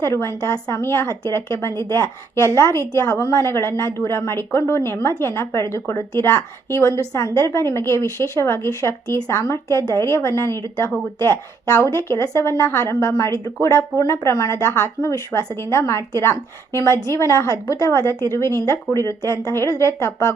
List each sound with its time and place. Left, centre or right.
0.0 s a woman's voice: left